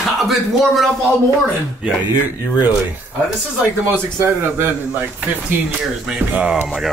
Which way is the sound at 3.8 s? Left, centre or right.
Right.